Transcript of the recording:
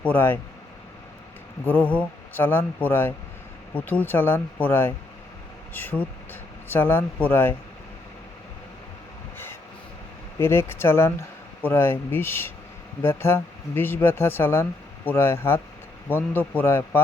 পোড়ায়, গ্রহ চালান পোড়ায়, পুতুল চালান পোড়ায়, সুত চালান পোড়ায়, পেরেক চালান পোড়ায়, বিষ ব্যথা চালান পোড়ায়, হাত বন্ধ পোড়ায়, পা।